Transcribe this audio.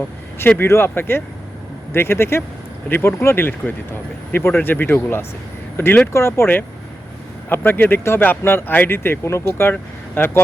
সেই ভিডিও আপনাকে দেখে দেখে রিপোর্টগুলো ডিলিট করে দিতে হবে, রিপোর্টের যে ভিডিওগুলো আছে। তো ডিলিট করার পরে আপনাকে দেখতে হবে আপনার আইডিতে কোনো প্রকার।